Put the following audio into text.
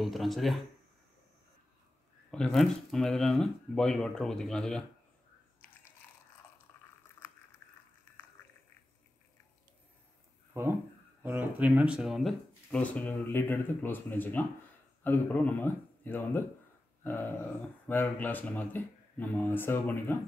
ஊற்றுறோம், சரியா? Okay friends, நம்ம இதில் வந்து பாயில் வாட்டர் ஊற்றிக்கலாம், சரியா? போதும். ஒரு 3 மினிட்ஸ் இதை வந்து க்ளோஸ் லிட் எடுத்து க்ளோஸ் பண்ணி வச்சுக்கலாம். அதுக்கப்புறம் நம்ம இதை வந்து வேறு ஒரு கிளாஸில் மாற்றி நம்ம சர்வ் பண்ணிக்கலாம்.